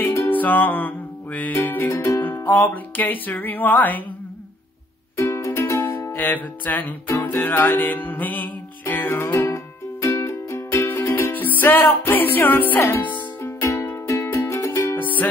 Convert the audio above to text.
On with you, an obligatory wine evidently proved that I didn't need you. She said, oh please, you're obsessed. I said,